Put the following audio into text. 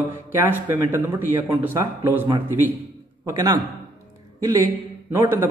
Cash payment ಅಂದ್ಬಿಟ್ಟು ಈ account ಸಹ ಕ್ಲೋಸ್ ಮಾಡ್ತೀವಿ. ಓಕೆನಾ? ಇಲ್ಲಿ ನೋಟ್ ಅಂತ.